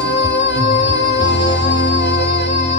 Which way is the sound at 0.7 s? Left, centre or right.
Left.